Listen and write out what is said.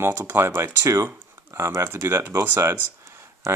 Multiply by 2. I have to do that to both sides.